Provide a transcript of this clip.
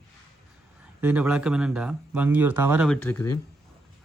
ഇതിന്റെ விளக்கம் என்னென்னா, வங்கி ஒரு தவறை விட்டுருக்குது.